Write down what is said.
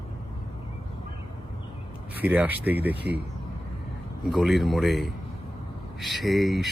ফিরে আসতেই দেখি গলির মোড়ে সেই।